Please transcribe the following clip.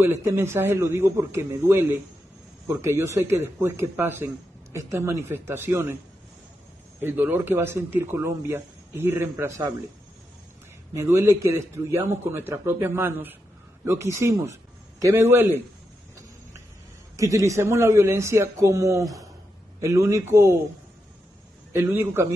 Este mensaje lo digo porque me duele, porque yo sé que después que pasen estas manifestaciones, el dolor que va a sentir Colombia es irreemplazable. Me duele que destruyamos con nuestras propias manos lo que hicimos. ¿Qué me duele? Que utilicemos la violencia como el único camino.